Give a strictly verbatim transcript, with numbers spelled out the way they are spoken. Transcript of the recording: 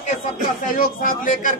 के सबका सहयोग साथ लेकर।